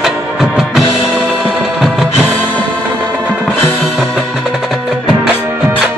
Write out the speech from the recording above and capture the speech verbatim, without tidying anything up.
(no speech)